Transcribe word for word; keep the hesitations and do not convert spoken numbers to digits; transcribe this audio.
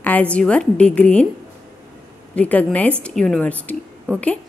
As your degree in recognized university. Okay.